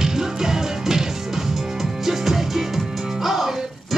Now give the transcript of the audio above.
Look at her dancing. Just take it off.